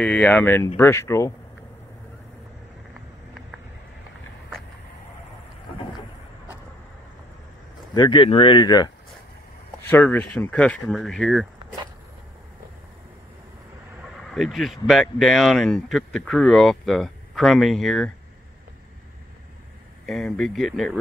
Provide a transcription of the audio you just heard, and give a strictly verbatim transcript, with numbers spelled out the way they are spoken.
I'm in Bristol. They're getting ready to service some customers here. They just backed down and took the crew off the crummy here and be getting it